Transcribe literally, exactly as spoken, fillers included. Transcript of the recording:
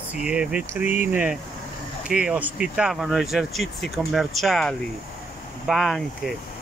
E vetrine che ospitavano esercizi commerciali, banche.